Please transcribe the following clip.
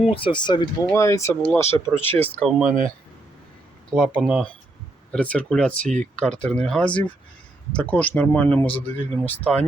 Це все відбувається. Була ще прочистка в мене клапана рециркуляції картерних газів. Також в нормальному задовільному стані.